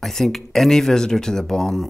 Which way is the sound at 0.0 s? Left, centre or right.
Centre.